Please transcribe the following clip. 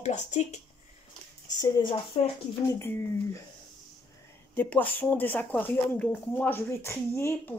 Plastique, c'est les affaires qui venaient des poissons, des aquariums. Donc moi, je vais trier pour